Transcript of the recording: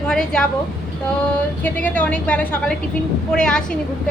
ঘরে যাব। তো খেতে খেতে অনেক বেলা, সকালে টিফিন করে আসিনি, ঘুম।